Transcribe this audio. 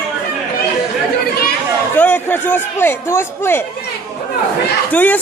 Do it again. Go ahead, Chris. Do a split. Do a split. Do your